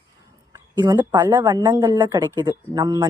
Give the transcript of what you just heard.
இது வந்து பல வண்ணங்களில் கிடைக்கிது. நம்ம.